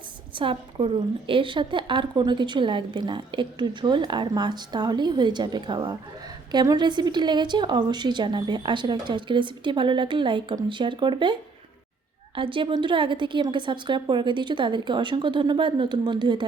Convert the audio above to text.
Serve করুন। এর সাথে আর কোনো কিছু লাগবে না, একটু ঝোল আর মাছ, তাহলেই হয়ে যাবে খাওয়া। কেমন রেসিপিটি লেগেছে অবশ্যই জানাবে। আশা রাখছি আজকের রেসিপিটি ভালো লাগলে like, comment, share করবে। আর যে বন্ধুরা আগে থেকেই আমাকে সাবস্ক্রাইব করে রেখে দিয়েছো তাদেরকে অসংখ্য ধন্যবাদ। নতুন বন্ধু হয়ে